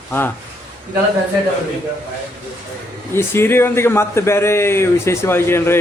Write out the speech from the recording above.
ಇದೆಲ್ಲ fancy item ರೀ. ಈ ಸೀರೆಯೊಂದಿಗೆ ಮತ್ತೆ ಬೇರೆ ವಿಶೇಷವಾಗಿ ಏನ್ರ?